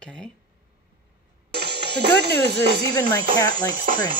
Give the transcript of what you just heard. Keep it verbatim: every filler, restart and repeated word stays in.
Okay. The good news is even my cat likes print.